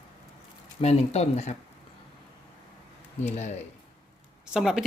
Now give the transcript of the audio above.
มาหนึ่งต้นนะครับ นี่เลย สำหรับวิธี